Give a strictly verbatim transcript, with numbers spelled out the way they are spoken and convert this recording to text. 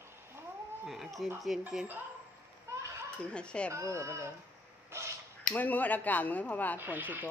อ่ะกินกินกิน กินให้แซ่บเวอร์ไปเลย มืดมืดอากาศมืดเพราะว่าฝนสิตก